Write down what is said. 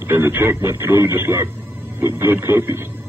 And the check went through just like with good cookies.